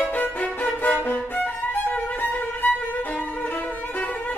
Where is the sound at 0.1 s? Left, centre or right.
Left.